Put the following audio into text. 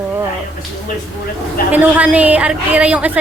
Kinuha ni Arkira yung isa.